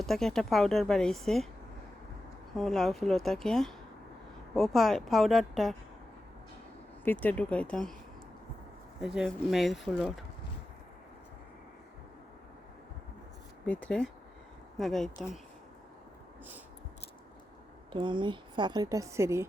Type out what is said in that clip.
তাকে একটা পাউডার বাড়াইছে, ও লাউ ফুল তাকে ও পাউডারটা ভিতরে ঢুকাইতাম, এই যে মেল ফুলর ভিতরে লাগাইতাম। তো আমি ফাঁকড়িটা সেরি।